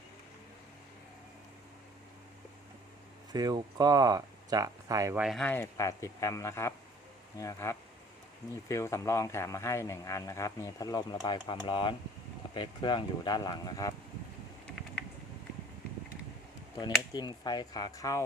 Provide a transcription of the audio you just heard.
ฟิวส์ก็จะใส่ไว้ให้ 80 แอมป์นะครับ นี่นะครับ มีฟิวส์สำรองแถมมาให้ 1 อันนะครับ มีพัดลมระบายความร้อน สเปคเครื่องอยู่ด้านหลังนะครับ ตัวนี้กินไฟขาเข้า